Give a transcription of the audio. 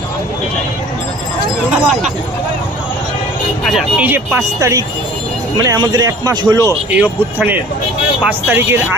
আচ্ছা, এই যে 5 তারিখ, মানে আমাদের এক মাস হলো এই অভ্যুত্থানের, 5 তারিখের।